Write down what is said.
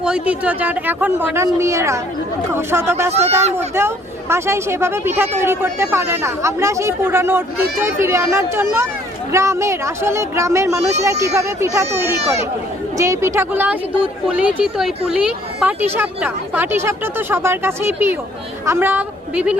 ঐতিহ্য যার এখন মডার্ন মেয়েরা শত ব্যস্ততার মধ্যেও বাসায় সেভাবে পিঠা তৈরি করতে পারে না। আমরা সেই পুরানো ঐতিহ্যই ফিরে আনার জন্য আসলে গ্রামের মানুষরা কিভাবে পিঠা তৈরি করে, যেই পিঠাগুলো দুধ পুলি, চিতই পুলি, পাটিসাপটা তো সবার কাছেই প্রিয়। আমরা বিভিন্ন।